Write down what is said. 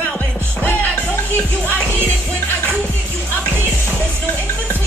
Mountain. When I don't hear you, I need it. When I do hear you, I bleed it. There's no in between.